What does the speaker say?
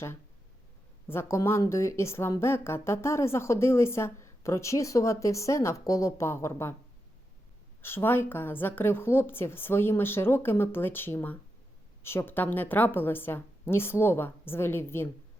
За командою Ісламбека татари заходилися прочісувати все навколо пагорба. Швайка закрив хлопців своїми широкими плечима. Щоб там не трапилося, ні слова, звелів він.